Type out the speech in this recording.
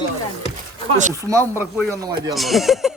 ഉസ്മാ ഉമ്രക്ക് പോയി വന്ന മാതിരിയാണല്ലോ.